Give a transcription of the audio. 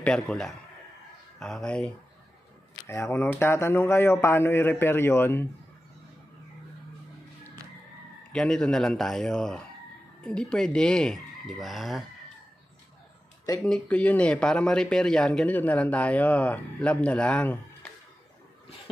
Repair ko lang. Okay. Kaya kung nagtatanong kayo paano i-repair yon, ganito na lang tayo. Hindi pwede, di ba? Technique ko yun eh. Para ma-repair yan, ganito na lang tayo. Love na lang.